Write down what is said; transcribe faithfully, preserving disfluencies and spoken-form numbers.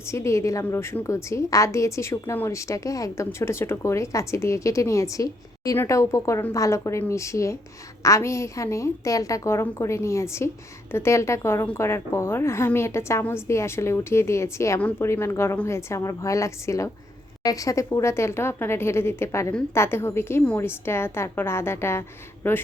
দিয়ে দিলাম রসুন কুচি, আর দিয়েছি শুকনো মরিচটাকে একদম ছোট ছোট করে কাঁচি দিয়ে কেটে নিয়েছি। তিনোটা উপকরণ ভালো করে মিশিয়ে আমি এখানে তেলটা গরম করে নিয়েছি। তো তেলটা গরম করার পর আমি একটা চামচ দিয়ে আসলে উঠিয়ে দিয়েছি, এমন পরিমাণ গরম হয়েছে আমার ভয় লাগছিল। একসাথে পুরো তেলটাও আপনারা ঢেলে দিতে পারেন, তাতে হবে কি মরিচটা, তারপর আদাটা, রসুন।